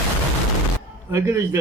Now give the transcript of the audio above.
Arkadaşlar.